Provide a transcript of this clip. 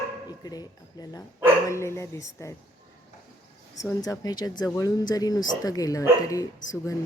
इकडे आपल्याला उमललेल्या दिसत आहेत. सोनचाफ्याच्या जवळून जरी नुसतं गेलं तरी सुगंध.